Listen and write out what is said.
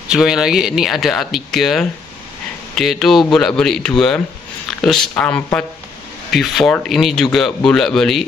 Coba lagi, ini ada A3, dia itu bolak-balik 2. Terus A4 B4 ini juga bolak-balik.